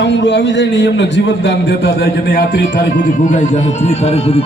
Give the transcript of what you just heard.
Sound આવી જાય ને એમને જીવતદાન દેતા જાય કે નહીં, આ 30 તારીખ સુધી ભોગાઈ જાય, 30 તારીખ સુધી.